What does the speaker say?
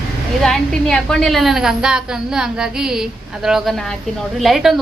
ಇದು ಆಂಟಿ ನೀ ಹಾಕೊಂಡಿಲ್ಲ, ನನಗೆ ಹಂಗ ಹಾಕಂದ್ಲು. ಹಂಗಾಗಿ ಅದ್ರೊಳಗನ ಹಾಕಿ ನೋಡ್ರಿ. ಲೈಟ್ ಒಂದು.